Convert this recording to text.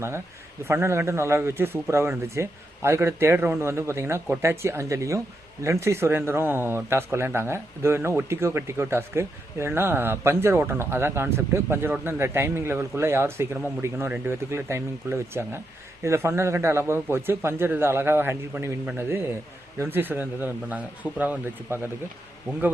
இது ஃபன் கண்டு நல்லா வச்சு சூப்பராகவும் இருந்துச்சு. அதுக்கடுத்து தேர்ட் ரவுண்டு வந்து பார்த்தீங்கன்னா கொட்டாச்சி அஞ்சலியும் லென்சி சுரேந்தரும் டாஸ்க் விளையாண்டாங்க. இது என்ன ஒட்டிக்கோ கட்டிக்கோ டாஸ்க்கு. இல்லைன்னா பஞ்சர் ஓட்டணும், அதான் கான்செப்ட். பஞ்சர் ஓட்டணும், இந்த டைமிங் லெவலுக்குள்ளே யார் சீக்கிரமாக முடிக்கணும், ரெண்டு பேத்துக்குள்ளே டைமிங்குள்ளே வச்சாங்க. இதில் ஃபன் கண்டு அழகாக போச்சு. பஞ்சர் இதை அழகாக ஹேண்டில் பண்ணி வின் பண்ணது லென்சி சுரேந்தர் தான் வின் பண்ணாங்க. சூப்பராகவும் இருந்துச்சு பார்க்கறதுக்கு. உங்கள்.